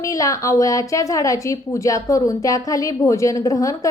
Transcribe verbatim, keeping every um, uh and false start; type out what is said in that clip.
आवळाच्या झाडाची पूजा करून त्याखाली भोजन ग्रहण.